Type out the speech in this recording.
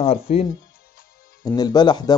عارفين ان البلح ده.